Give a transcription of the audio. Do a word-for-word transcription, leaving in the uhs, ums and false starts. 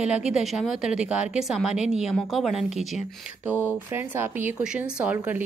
महिला की दशा में उत्तराधिकार के सामान्य नियमों का वर्णन कीजिए। तो फ्रेंड्स आप ये क्वेश्चन सॉल्व कर लीजिए।